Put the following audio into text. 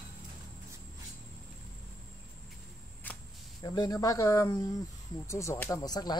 Em lên cho bác một số giỏ tam bảo sắc lái.